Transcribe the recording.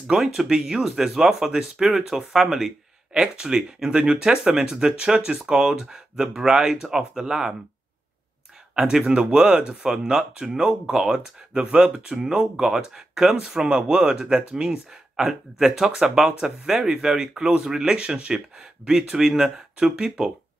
Going to be used as well for the spiritual family. Actually, in the New Testament, the church is called the bride of the Lamb. And even the word for not to know God, the verb to know God, comes from a word that means, that talks about a very, very close relationship between two people.